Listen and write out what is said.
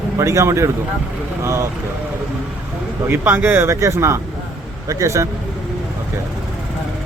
പഠിക്കാൻ വേണ്ടി എടുക്കും. ആ, ഓക്കെ ഓക്കെ. ഇപ്പം അങ്ങ് വെക്കേഷനാ? Vacation, okay.